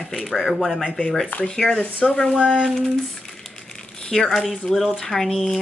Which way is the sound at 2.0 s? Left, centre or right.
Centre.